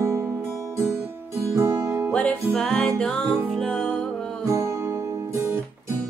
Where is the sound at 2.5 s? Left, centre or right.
Centre.